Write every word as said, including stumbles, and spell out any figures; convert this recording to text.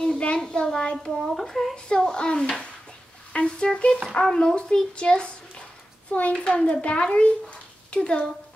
Invent the light bulb. Okay. So, um, and circuits are mostly just flowing from the battery to the